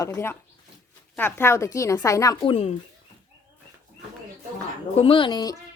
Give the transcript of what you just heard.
ไปพี่น้อง ลาบเท่าตะกี้นะใส่น้ำอุ่น คู่มือนี่